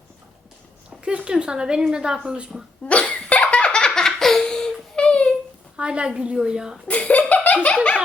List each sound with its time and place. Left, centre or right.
0.9 s speech: centre
2.8 s laughter: left
5.7 s a woman's voice: centre
6.8 s laughter: left